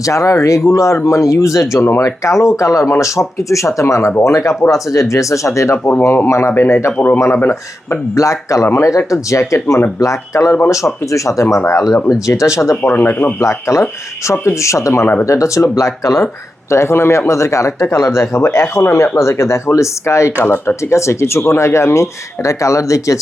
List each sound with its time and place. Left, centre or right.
0.0 s speech: left
5.9 s speech: left
8.1 s speech: left
12.7 s speech: left
13.4 s speech: left